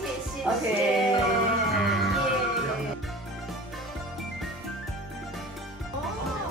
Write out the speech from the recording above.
OK。